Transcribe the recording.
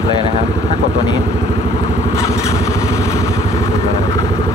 เลยนะครับ ถ้ากดตัวนี้ หยุดเลย